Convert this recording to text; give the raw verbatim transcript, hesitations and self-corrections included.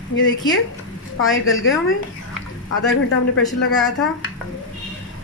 ये देखिए पाए गल गए हमें, आधा घंटा हमने प्रेशर लगाया था।